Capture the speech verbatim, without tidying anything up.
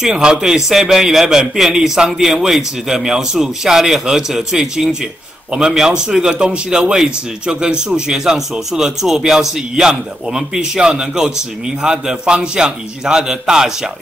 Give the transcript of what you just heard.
俊豪对 Seven Eleven 便利商店位置的描述，下列何者最精确？我们描述一个东西的位置，就跟数学上所说的坐标是一样的。我们必须要能够指明它的方向以及它的大小。